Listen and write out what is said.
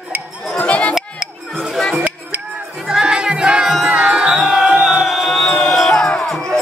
ごめんなさい。お願いします。